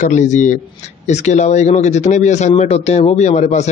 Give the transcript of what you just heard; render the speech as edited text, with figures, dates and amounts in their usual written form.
कर लीजिए। इसके अलावा इग्नू के जितने भी असाइनमेंट होते हैं वो भी हमारे पास।